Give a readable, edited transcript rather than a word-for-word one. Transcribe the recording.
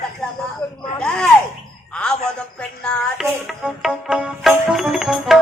கட்டலாமா? டேய், ஆவதும் பெண்ணாது.